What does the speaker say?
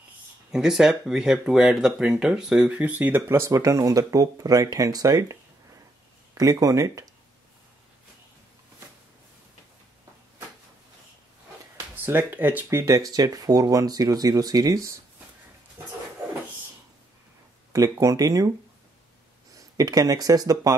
In this app we have to add the printer. So if you see the plus button on the top right hand side, click on it. Select HP DeskJet 4100 series. Click continue. It can access the